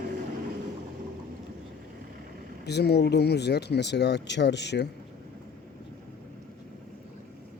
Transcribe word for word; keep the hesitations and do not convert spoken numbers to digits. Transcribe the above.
Bizim olduğumuz yer mesela çarşı.